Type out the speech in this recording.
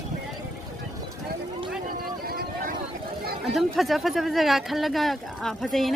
ꯑꯗꯨꯝ ꯐꯖ ꯐꯖꯕ ꯖꯒꯥ ꯈꯜꯂꯒ ꯐꯖꯩꯌꯦꯅ꯫